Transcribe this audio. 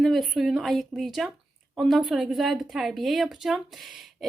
Ve suyunu ayıklayacağım. Ondan sonra güzel bir terbiye yapacağım.